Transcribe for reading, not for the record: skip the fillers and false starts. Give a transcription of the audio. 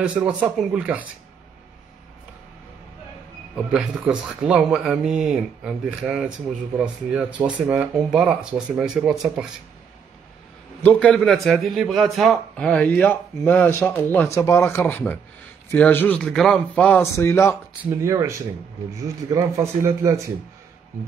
Sur واتساب ونقول لك أختي. ربي يحفظك ويرزقك، اللهم امين. عندي خاتم وجوج براسليات، تواصلي مع ام براء، تواصلي معايا sur واتساب أختي. Donc البنات هذه اللي بغاتها ها هي، ما شاء الله تبارك الرحمن، فيها 2 الغرام فاصلة 28، 2 الغرام فاصلة 30.